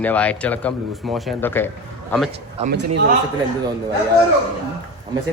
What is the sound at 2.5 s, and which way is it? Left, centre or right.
Speech, right.